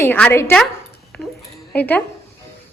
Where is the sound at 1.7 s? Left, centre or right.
Centre.